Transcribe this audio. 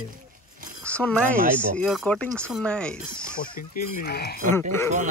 So nice. You are cutting so nice. Cutting.